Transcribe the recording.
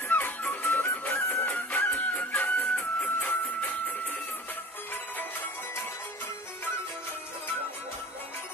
(no speech)